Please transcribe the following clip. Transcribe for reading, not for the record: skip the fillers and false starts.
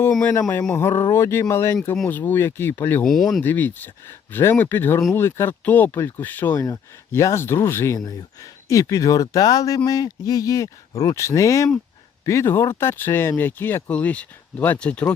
Ми на моєму городі маленькому зву який полігон, дивіться. Вже ми підгорнули картопельку щойно, я з дружиною. І підгортали ми її ручним підгортачем, який я колись 20 років.